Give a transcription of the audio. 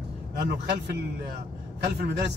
لأنه خلف المدارس.